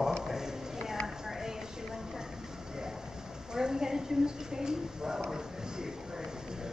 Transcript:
Okay. Yeah, our ASU intern. Yeah. Where are we headed to, Mr. Cady? Well, I was gonna see if Craig was.